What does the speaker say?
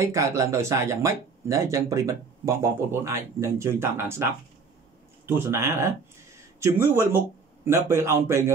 កើតឡើងដោយសារយ៉ាងម៉េចណា។ អញ្ចឹងប្រិមិត្តបងប្អូនអាចនឹងអញ្ជើញតាមដានស្ដាប់ទស្សនាណា។ ជំងឺវិលមុខនៅពេលអោនពេលងើ។